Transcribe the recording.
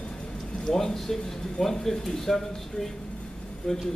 157th Street, which is